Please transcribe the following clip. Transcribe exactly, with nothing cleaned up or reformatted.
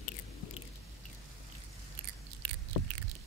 (no speech)